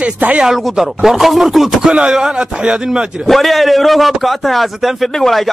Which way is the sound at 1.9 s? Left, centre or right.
Right.